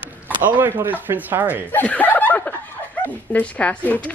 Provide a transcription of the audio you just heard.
Oh my god, it's Prince Harry. There's Cassie.